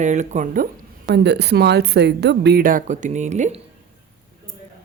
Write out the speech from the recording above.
ಎಳ್ಕೊಂಡು ಒಂದು small ಸೈಜ್ದು bead ಹಾಕೋತೀನಿ ಇಲ್ಲಿ.